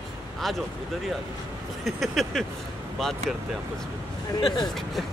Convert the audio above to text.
आ जाओ, इधर ही आ जाओ, बात करते हैं आपस में।